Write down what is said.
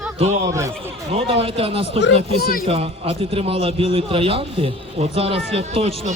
Добре. Ну, давайте наступна пісенька. А ти тримала білі троянди. От зараз я точно.